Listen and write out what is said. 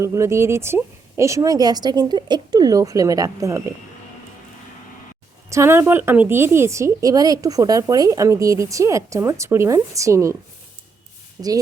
বলগুলো দিয়ে দিচ্ছি। এই সময় গ্যাসটা কিন্তু একটু লো ফ্লেমে রাখতে হবে। ছানার বল আমি দিয়ে দিয়েছি। এবারে একটু ফোটার পরেই আমি দিয়ে দিচ্ছি 1 চামচ পরিমাণ চিনি।